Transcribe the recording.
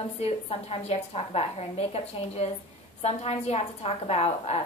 Swimsuit. Sometimes you have to talk about hair and makeup changes. Sometimes you have to talk about